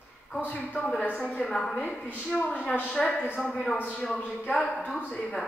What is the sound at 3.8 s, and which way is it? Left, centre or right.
Speech, left.